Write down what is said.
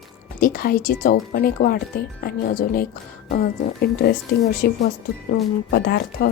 ती खायची चव पण एक वाढते आणि अजून एक इंटरेस्टिंग अशी वस्तू, पदार्थ.